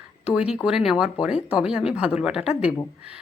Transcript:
তৈরি করে নেওয়ার পরে তবেই আমি ভাদল বাটাটা দেবো।